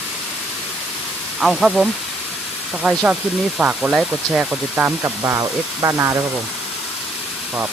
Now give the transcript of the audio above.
เอาครับผม ถ้าใครชอบคลิปนี้ฝากกดไลค์ กดแชร์ กดติดตามกับบ่าวเอ็กบ้านนาด้วยครับผม ขอบ